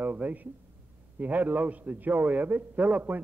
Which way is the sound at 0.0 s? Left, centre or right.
Right.